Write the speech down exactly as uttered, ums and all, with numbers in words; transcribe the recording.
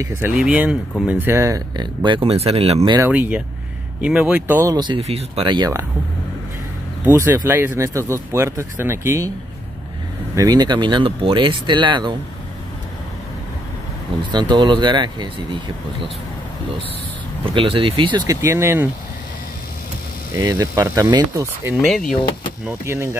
Dije, salí bien, comencé a, eh, voy a comenzar en la mera orilla y me voy todos los edificios para allá abajo. Puse flyers en estas dos puertas que están aquí. Me vine caminando por este lado, donde están todos los garajes, y dije, pues los, los, porque los edificios que tienen eh, departamentos en medio no tienen.